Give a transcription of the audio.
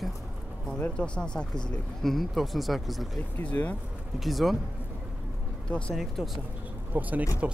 Nomer 98lik. 98lik. 210. 210. 92 90. 92.